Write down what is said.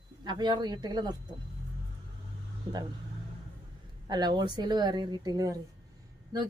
അപ്പോൾ ഞാൻ റീറ്റെയിൽ നിർത്തും. എന്താണ് അല്ല, ഹോൾസെയിൽ വേറെ, റീറ്റെയിൽ വേറെ.